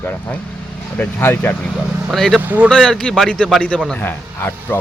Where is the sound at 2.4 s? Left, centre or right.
Right.